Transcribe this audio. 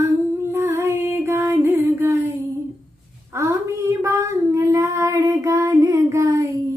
বাংলায় গান গাই, আমি বাংলার গান গাই।